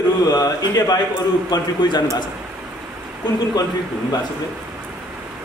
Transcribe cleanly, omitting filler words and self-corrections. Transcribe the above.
India बाहेक अरू country कोही जानु भएको छ? कुन कुन कन्ट्री घुम्नु भएको छ?